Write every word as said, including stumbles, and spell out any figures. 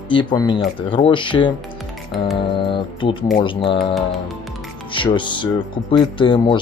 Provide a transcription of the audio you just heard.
І поміняти гроші. Е, Тут можна щось купити, можна.